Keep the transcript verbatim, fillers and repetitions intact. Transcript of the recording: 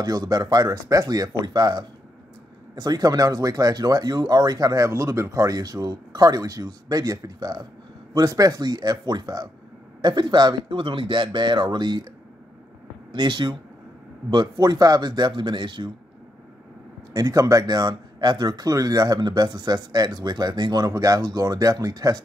Algeo is a better fighter, especially at forty-five. And so you coming down this weight class, you know, you already kind of have a little bit of cardio issue, cardio issues, maybe at fifty-five, but especially at forty-five. At fifty-five, it wasn't really that bad or really an issue, but forty-five has definitely been an issue. And he coming back down after clearly not having the best success at this weight class. Then going over a guy who's going to definitely test